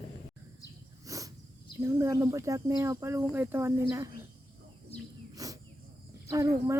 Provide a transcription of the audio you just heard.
น้องเดือนบ่จักแนวป้าลุงเอ้ย ตอนนี้นะ พาลูกมา